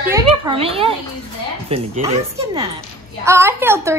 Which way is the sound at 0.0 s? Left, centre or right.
Centre.